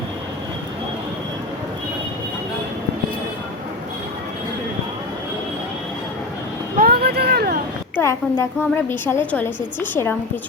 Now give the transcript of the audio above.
তো এখন দেখো আমরা বিশালে চলে এসেছি, সেরকম কিছু।